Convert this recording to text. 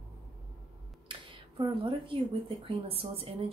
For a lot of you with the Queen of Swords energy,